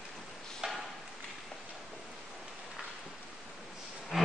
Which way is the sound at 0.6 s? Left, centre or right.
Centre.